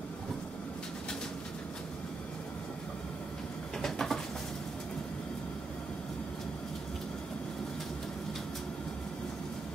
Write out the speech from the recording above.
(no speech)